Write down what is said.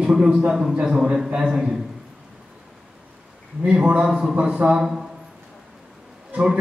छोटे उस्ताद तुमच्या समोर आहेत, काय सांगशील? मी होणार सुपरस्टार. छोटे.